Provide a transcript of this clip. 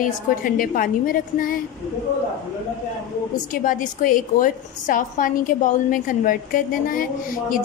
इसको ठंडे पानी में रखना है। उसके बाद इसको एक और साफ़ पानी के बाउल में कन्वर्ट कर देना है। ये।